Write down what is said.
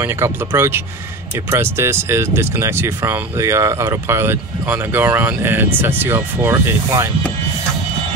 A coupled approach, you press this, it disconnects you from the autopilot on a go-around and sets you up for a climb.